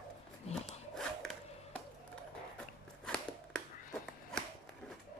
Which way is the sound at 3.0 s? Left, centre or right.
Centre.